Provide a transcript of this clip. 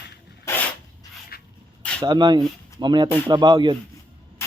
Saan man mao man atong trabaho gyud.